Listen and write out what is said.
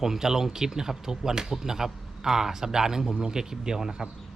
ผมจะลงคลิปนะครับ ทุกวันพุธนะครับ สัปดาห์หนึงผมลงแค่คลิปเดียวนะครับ